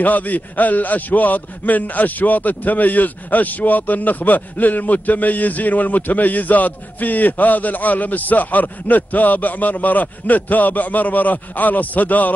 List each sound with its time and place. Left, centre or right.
0.0 s a man's voice: left